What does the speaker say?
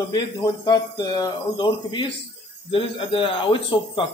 Blade when cut on the workpiece, there is a width of cut.